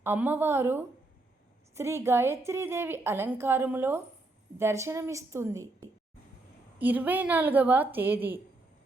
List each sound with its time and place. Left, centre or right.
0.0 s a woman's voice: centre
6.7 s a woman's voice: centre